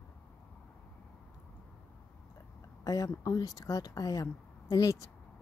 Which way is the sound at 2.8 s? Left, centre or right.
Left.